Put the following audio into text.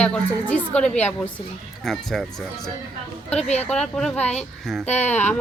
করছিল, জিস করে বিয়া করছিল। আচ্ছা আচ্ছা আচ্ছা। করে বিয়ে করার পরে ভাই, হ্যাঁ। তা।